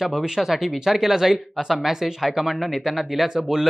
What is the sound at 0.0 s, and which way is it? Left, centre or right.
Speech, centre.